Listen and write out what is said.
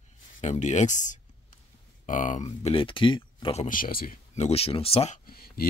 MDX plate key رقم الشاسي. نقول شنو؟ صح.